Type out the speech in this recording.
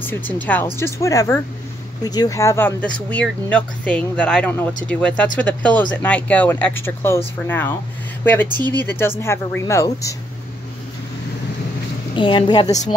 Suits and towels, just whatever. We do have this weird nook thing that I don't know what to do with. That's where the pillows at night go and extra clothes for now. We have a TV that doesn't have a remote. And we have this